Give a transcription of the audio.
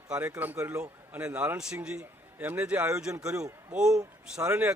કાર્યક્રમ કરેલો અને નારાયણસિંહજી એમને જે આયોજન કર્યું બહુ સરાહનીય.